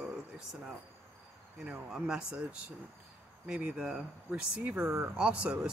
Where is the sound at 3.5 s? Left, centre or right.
Centre.